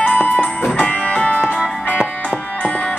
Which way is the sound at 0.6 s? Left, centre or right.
Centre.